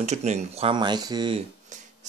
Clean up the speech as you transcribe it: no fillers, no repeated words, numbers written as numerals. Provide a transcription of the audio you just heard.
0.1 ความหมายคือ